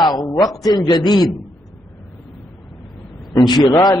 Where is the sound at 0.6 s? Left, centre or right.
Left.